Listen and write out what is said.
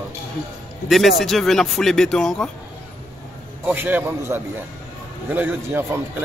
Demen si Dye ve n ap foule beton ankò? Monchè, ban m di w sa byen. Jounen jodi an, fò m klè.